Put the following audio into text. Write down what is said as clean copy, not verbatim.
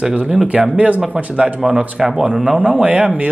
Da gasolina, o que é a mesma quantidade de monóxido de carbono? Não, não é a